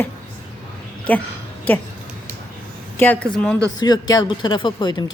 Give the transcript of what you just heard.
Gel gel. Gel kızım, onda su yok. Gel bu tarafa koydum.